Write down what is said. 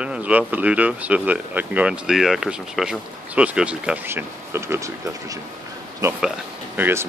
As well for Ludo, so that I can go into the Christmas special. I'm supposed to go to the cash machine. Got to go to the cash machine. It's not fair. I'm gonna get some.